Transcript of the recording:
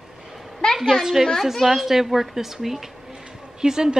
Yesterday was his last day of work this week. He's in bed.